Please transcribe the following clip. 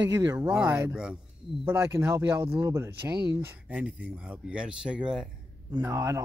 Give you a ride, All right, bro. But I can help you out with a little bit of change. Anything will help. You got a cigarette? No, I don't.